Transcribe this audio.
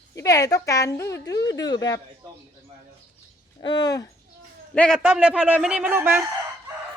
อีแบะต้องการดื้อดื้อดื้อแบบ เออ เล่นกับต้อมเลยพารวยมานี่มาลูกมา